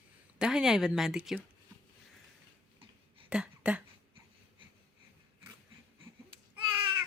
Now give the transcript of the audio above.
Доганяй ведмедиків. Та.